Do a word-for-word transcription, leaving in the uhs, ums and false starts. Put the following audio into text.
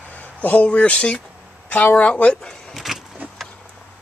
The whole rear seat power outlet.